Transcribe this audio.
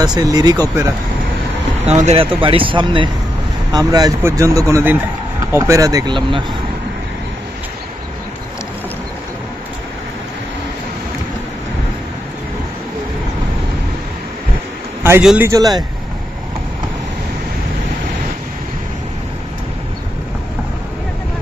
আছে lyric Opera. আমাদের এত বাড়ির সামনে আমরা আজ পর্যন্ত কোনোদিন অপেরা দেখলাম না। আয় জলদি চলে আয়।